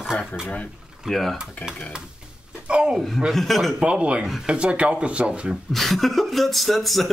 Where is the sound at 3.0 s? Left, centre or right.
Centre.